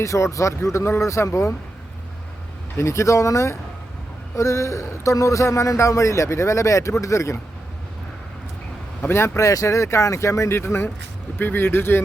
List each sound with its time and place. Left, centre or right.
0.0 s a man's voice: left
2.7 s a man's voice: left
9.0 s a man's voice: left